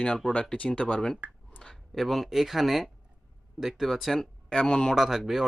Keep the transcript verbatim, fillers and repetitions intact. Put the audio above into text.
Original প্রোডাক্টটি চিনতে পারবেন। এবং এখানে দেখতে পাচ্ছেন এমন মোটা থাকবে।